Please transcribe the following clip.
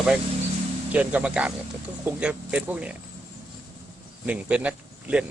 ไป เชิญกรรมการก็คงจะเป็นพวกเนี้ย หนึ่งเป็นนักเล่น